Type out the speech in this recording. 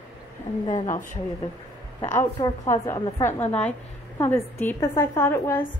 And then I'll show you the outdoor closet on the front lanai. It's not as deep as I thought it was.